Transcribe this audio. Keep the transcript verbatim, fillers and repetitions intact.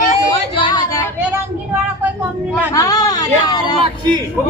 જો જોઈ બધા. એ રંગીન વાળા કોઈ કોમ નહીં લાગે. હા. લાગશી.